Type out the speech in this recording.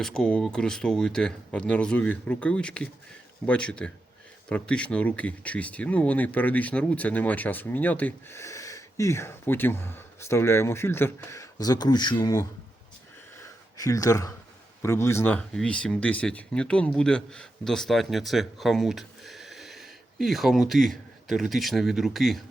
Обов'язково використовуйте одноразові рукавички. Бачите, практично руки чисті. Ну, вони періодично рвуться, нема часу міняти. І потім вставляємо фільтр, закручуємо фільтр, приблизно 8-10 ньютон буде достатньо, це хомут. І хомути теоретично від руки.